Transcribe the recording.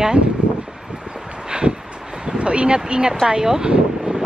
Yan. So, ingat-ingat tayo.